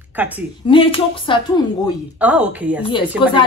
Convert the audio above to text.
Kati N'ekyokusatu ngoye. Oh, okay, yes. Yes, because.